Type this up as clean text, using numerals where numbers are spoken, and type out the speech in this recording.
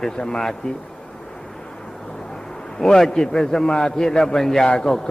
เป็นสมาธิ เมื่อจิตเป็นสมาธิแล้วปัญญาก็เ